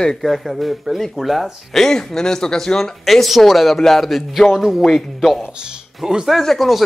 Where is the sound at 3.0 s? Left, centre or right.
Centre.